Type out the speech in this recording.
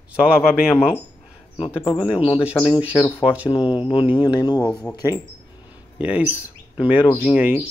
Só lavar bem a mão, não tem problema nenhum, não deixar nenhum cheiro forte no ninho nem no ovo, ok? E é isso. Primeiro ovinho aí.